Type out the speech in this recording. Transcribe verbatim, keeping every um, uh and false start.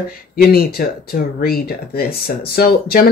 You need to, to read this. So Gemini.